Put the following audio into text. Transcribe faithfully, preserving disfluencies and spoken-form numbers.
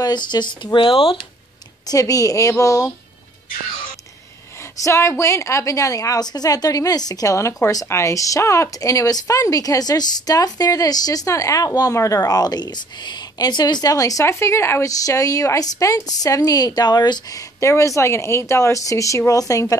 Was just thrilled to be able. So I went up and down the aisles because I had thirty minutes to kill. And of course I shopped, and it was fun because there's stuff there that's just not at Walmart or Aldi's. And so it was definitely, so I figured I would show you. I spent seventy-eight dollars. There was like an eight dollar sushi roll thing, but